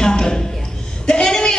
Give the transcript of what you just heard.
Happen. The enemy.